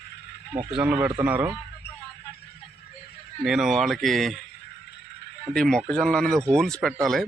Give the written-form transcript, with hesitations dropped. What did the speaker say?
మొక్కజొన్నలు పెడుతున్నారు. నేను వాళ్ళకి అంటే ఈ మొక్కజొన్నలు అనేది హోల్స్ పెట్టాలి.